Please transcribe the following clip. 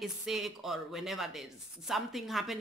Is sick or whenever there's something happening.